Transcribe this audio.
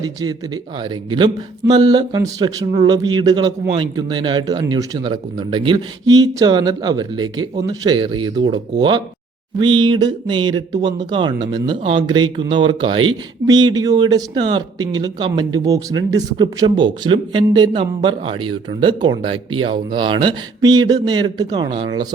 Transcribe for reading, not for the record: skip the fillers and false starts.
പരിചയത്തിൽ ആരെങ്കിലും നല്ല കൺസ്ട്രക്ഷനുള്ള വീടുകളൊക്കെ വാങ്ങിക്കുന്നതിനായിട്ട് അന്വേഷിച്ച് നടക്കുന്നുണ്ടെങ്കിൽ ഈ ചാനൽ അവരിലേക്ക് ഒന്ന് ഷെയർ ചെയ്ത് കൊടുക്കുക. വീട് നേരിട്ട് വന്ന് കാണണമെന്ന് ആഗ്രഹിക്കുന്നവർക്കായി വീഡിയോയുടെ സ്റ്റാർട്ടിങ്ങിലും കമൻറ്റ് ബോക്സിലും ഡിസ്ക്രിപ്ഷൻ ബോക്സിലും എന്റെ നമ്പർ ആഡ് ചെയ്തിട്ടുണ്ട്. കോൺടാക്റ്റ് ചെയ്യാവുന്നതാണ്. വീട് നേരിട്ട് കാണാനുള്ള.